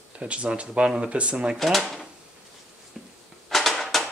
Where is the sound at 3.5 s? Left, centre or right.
Centre.